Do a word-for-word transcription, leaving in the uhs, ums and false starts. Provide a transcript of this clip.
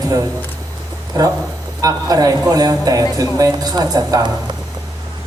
เถิด เพราะอะไรก็แล้วแต่ถึงแม้ข้าจะตาย